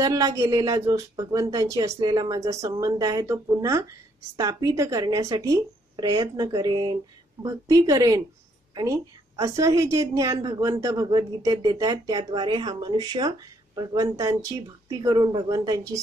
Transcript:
विसरला गेलेला जो भगवंतांशी असलेला माझा संबंध आहे तो पुन्हा स्थापित करण्यासाठी प्रयत्न करेन, भक्ती करेन. आणि असं हे जे ज्ञान भगवंत भगवद्गीतेत देत आहेत त्याद्वारे हा मनुष्य भगवंतांची भक्ती करून, भगवंतांची.